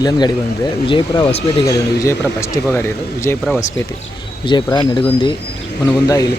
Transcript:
ಇಲ್ಲೊಂದು ಗಾಡಿ ಬಂದಿದೆ, ವಿಜಯಪುರ ಹೊಸಪೇಟೆ ಗಾಡಿ ಬಂದಿದೆ. ವಿಜಯಪುರ ಫಸ್ಟ್ ಡಿಪೋ ಗಾಡಿ ಇದು. ವಿಜಯಪುರ ಹೊಸಪೇಟೆ, ವಿಜಯಪುರ, ನಿಡಗುಂದಿ, ಹುನಗುಂದ. ಇಲ್ಲಿ.